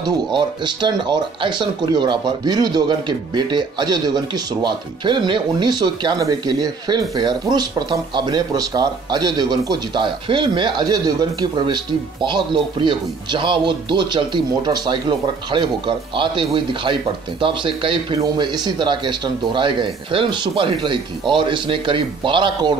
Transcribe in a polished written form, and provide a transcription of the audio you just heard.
और स्टंट और action choreographer Veeru Devgan के बेटे अजय देवगन की शुरुआत हुई। फिल्म ने 1991 के लिए फिल्म फेयर पुरुष प्रथम अभिनय पुरस्कार अजय देवगन को जिताया। फिल्म में अजय देवगन की प्रविष्टि बहुत लोकप्रिय हुई, जहां वो दो चलती मोटरसाइकिलों पर खड़े होकर आते हुए दिखाई पड़ते। तब से कई फिल्मों में इसी तरह के स्टंट दोहराए गए हैं। फिल्म सुपरहिट रही थी और इसने करीब 12 करोड़।